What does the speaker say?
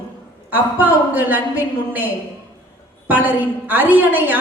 அப்பா உங்கள் அன்பின் முன்னே பலரின் அரியணை.